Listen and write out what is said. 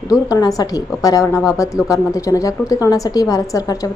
दूर करण्यासाठी व पर्यावरणाबाबत लोकांमध्ये जनजागृती करण्यासाठी भारत सरकारच्या.